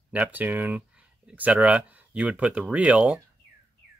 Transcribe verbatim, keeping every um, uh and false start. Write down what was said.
Neptune, et cetera, you would put the reel.